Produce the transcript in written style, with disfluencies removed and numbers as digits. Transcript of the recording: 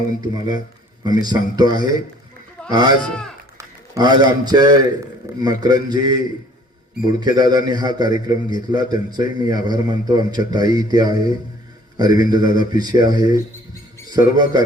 तुम्हाला आम्ही सांगतो आहे. आज आज आमचे मकरंदजी बुडकेदादांनी हा कार्यक्रम घेतला, त्यांचाही मी आभार मानतो. आमच्या ताई इथे आहे, अरविंद दादा पिसे आहे, सर्व.